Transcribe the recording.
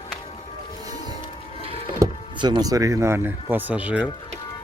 Це у нас оригінальний пасажир.